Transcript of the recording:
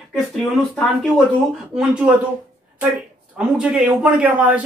કે સ્ત્રીઓનું સ્થાન કેવું હતું? ઊંચું હતું. સાહેબ, અમુક જગ્યાએ એવું પણ કહેવામાં આવે છે.